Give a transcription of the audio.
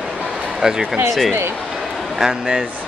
As you can see. And there's